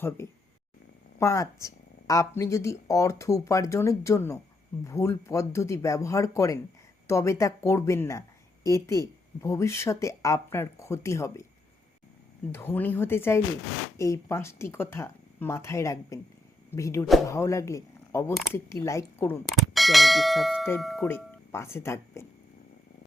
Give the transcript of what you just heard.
হবে। 5, আপনি যদি অর্থ উপার্জনের জন্য ভুল পদ্ধতি ব্যবহার করেন তবে তা করবেন না, এতে ভবিষ্যতে আপনার ক্ষতি হবে। ধনী হতে চাইলে এই 5টি কথা মাথায় রাখবেন। ভিডিওটি ভালো লাগলে অবশ্যই একটি লাইক করুন, চ্যানেলটি সাবস্ক্রাইব করে পাশে থাকবেন।